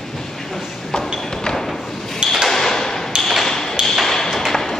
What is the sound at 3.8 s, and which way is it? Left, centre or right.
Tap, right.